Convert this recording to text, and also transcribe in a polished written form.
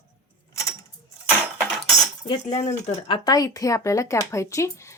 घेतल्यानंतर आता इथे आपल्याला कॅफायची.